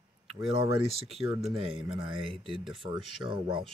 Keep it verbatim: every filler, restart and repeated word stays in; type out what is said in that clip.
We had already secured the name, and I did the first show while